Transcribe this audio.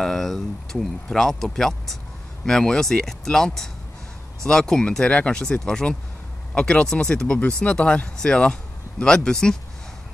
Tomprat og pjatt. Men jeg må jo si et eller annet. Så da kommenterer jeg kanskje situasjonen. Akkurat som å sitte på bussen, dette her, sier jeg da. Du veit bussen?